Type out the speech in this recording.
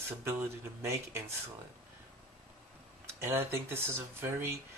Ability to make insulin. And I think this is a very